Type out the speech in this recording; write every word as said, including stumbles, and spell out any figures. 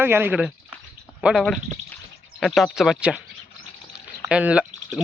घ्या ना इकडं, वडा वडा. टॉपचा बच्चा. यांना.